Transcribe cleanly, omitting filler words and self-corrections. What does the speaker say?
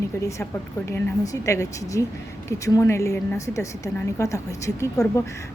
করে সাপোর্ট করিয়েন। আমি সীতা গেছি জি, কিছু মনে লিয়েন না, সীতা সীতা নানি কথা কইছে, কি করব।